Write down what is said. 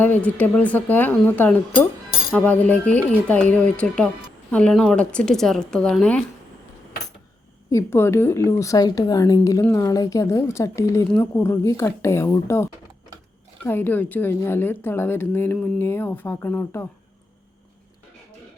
വെജിറ്റബിൾസൊക്കെ ഒന്ന് തണുത്തു. അപ്പോൾ അതിലേക്ക് ഈ തൈര് ഒഴിച്ചിട്ടോ നല്ലോണം ഉടച്ചിട്ട് ചേർത്തതാണേ. ഇപ്പോൾ ഒരു ലൂസായിട്ട് കാണെങ്കിലും നാളേക്കത് ചട്ടിയിലിരുന്ന് കുറുകി കട്ടയാവും കേട്ടോ. തൈര് ഒഴിച്ചു കഴിഞ്ഞാൽ തിള വരുന്നതിന് മുന്നേ ഓഫാക്കണം കേട്ടോ.